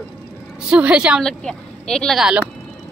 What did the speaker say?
सुबह शाम लगती है, एक लगा लो।